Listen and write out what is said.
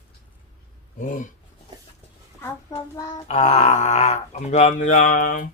아빠. 아, 감사합니다.